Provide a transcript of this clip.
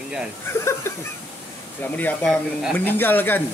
Selama ni abang meninggalkan.